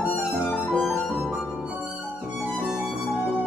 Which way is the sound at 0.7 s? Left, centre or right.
Centre.